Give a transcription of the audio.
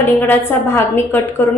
कलिंगडाचा भाग मी कट करून.